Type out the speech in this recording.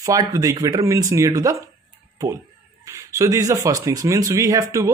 Far to the equator means near to the pole. So this is the first thing, means we have to go.